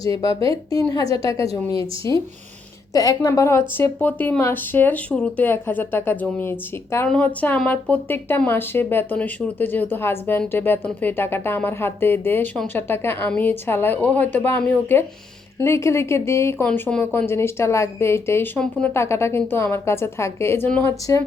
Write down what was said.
যেভাবে 3000 টাকা জমিয়েছি। তো এক নাম্বার হচ্ছে প্রতি মাসের শুরুতে 1000 টাকা জমিয়েছি। কারণ হচ্ছে আমার প্রত্যেকটা মাসে বেতনের শুরুতে যেহেতু হাজব্যান্ডে বেতন পেয়ে টাকাটা আমার হাতে দেয়, সংসারটাকে আমি চালাই, ও হয়তো বা আমি ওকে লিখে লিখে দিই কোন সময় কোন জিনিসটা লাগবে, এটাই সম্পূর্ণ টাকাটা কিন্তু আমার কাছে থাকে। এজন্য হচ্ছে।